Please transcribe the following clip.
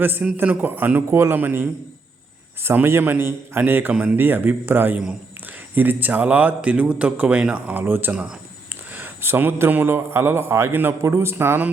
చింతనకు అనుకూలమని సమయమని అనేక మంది అభిప్రాయము. ఇది చాలా తెలివి తక్కువైన ఆలోచన. సముద్రములో అలలు ఆగినప్పుడు స్నానం.